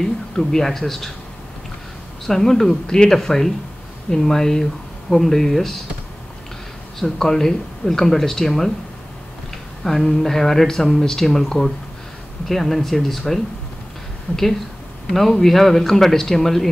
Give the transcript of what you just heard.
To be accessed. So I'm going to create a file in my home.us, so called welcome.html, and I have added some HTML code. Okay, and then save this file. Okay, now we have a welcome.html.